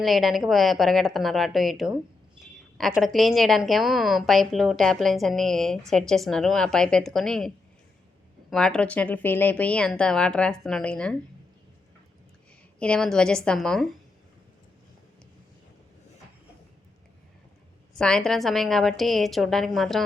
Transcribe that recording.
వేయడానికి పరిగెడుతున్నారు అటు ఇటు. అక్కడ క్లీన్ చేయడానికేమో పైపులు, ట్యాప్ లైన్స్ అన్నీ సెట్ చేస్తున్నారు. ఆ పైప్ ఎత్తుకొని వాటర్ వచ్చినట్లు ఫీల్ అయిపోయి అంత వాటర్ వేస్తున్నాడు ఈయన. ఇదేమో ధ్వజస్తంభం. సాయంత్రం సమయం కాబట్టి చూడడానికి మాత్రం.